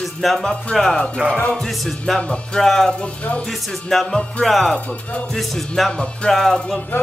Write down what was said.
Is not my problem. No. This is not my problem. No. This is not my problem. No. This is not my problem. No.